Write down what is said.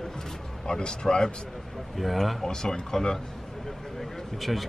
Are the stripes. Yeah. Also in color. You change the